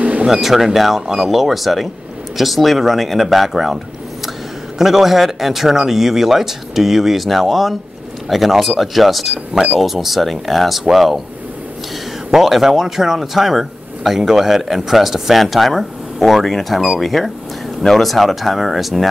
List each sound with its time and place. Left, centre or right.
0.0 s a sound: right
0.3 s speech: centre
12.3 s speech: centre